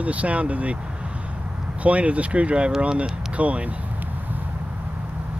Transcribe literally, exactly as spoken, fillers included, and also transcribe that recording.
The sound of the point of the screwdriver on the coin.